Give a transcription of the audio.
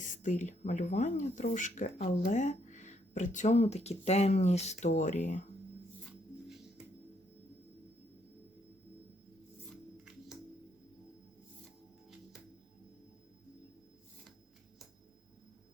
Стиль малювання трошки, але при цьому такі темні історії.